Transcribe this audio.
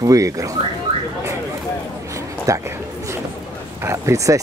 Выиграл. Так, представь.